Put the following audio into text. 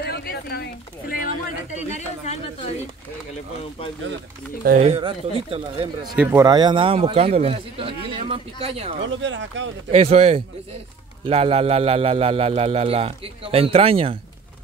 Creo que sí. Si le llevamos al veterinario se salva todavía. Sí, por ahí andaban buscándolo. Eso es. La entraña.